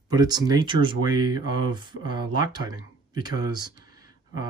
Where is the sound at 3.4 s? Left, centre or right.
Centre.